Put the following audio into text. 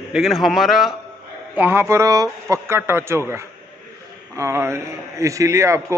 लेकिन हमारा वहाँ पर पक्का टच होगा, इसीलिए आपको।